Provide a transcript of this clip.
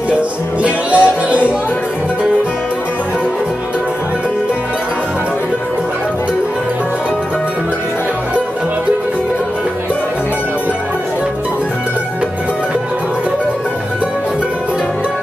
'Cause you let me leave.